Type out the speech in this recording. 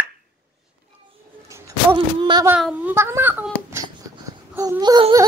Mama, mama, mama.